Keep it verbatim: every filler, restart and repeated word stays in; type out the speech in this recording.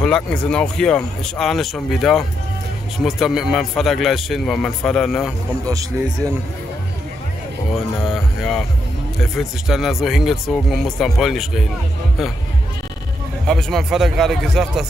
Polacken sind auch hier. Ich ahne schon wieder. Ich muss da mit meinem Vater gleich hin, weil mein Vater, ne, kommt aus Schlesien. Und äh, ja, der fühlt sich dann da so hingezogen und muss dann Polnisch reden. Habe ich meinem Vater gerade gesagt, dass